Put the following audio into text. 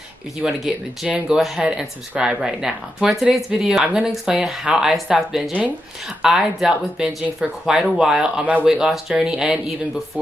If you want to get in the gym, go ahead and subscribe right now. For today's video, I'm going to explain how I stopped binging. I dealt with binging for quite a while on my weight loss journey and even before.